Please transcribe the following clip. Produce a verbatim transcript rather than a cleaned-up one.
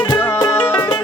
জল।